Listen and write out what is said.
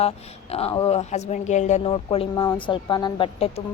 ಹಸ್ಬೆಂಡ್ಗೆ ಹೇಳಿದೆ, ನೋಡ್ಕೊಳ್ಳಿಮ್ಮ ಒಂದು ಸ್ವಲ್ಪ, ನನ್ನ ಬಟ್ಟೆ ತುಂಬ.